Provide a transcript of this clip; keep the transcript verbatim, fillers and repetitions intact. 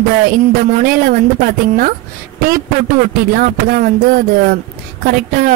இந்த இந்த முனையில் வந்து பார்த்திங்கன்னா டேப் போட்டு ஒட்டிடலாம். அப்போ தான் வந்து அது கரெக்டாக.